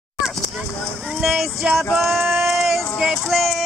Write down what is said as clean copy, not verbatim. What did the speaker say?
Nice job, boys. Great play.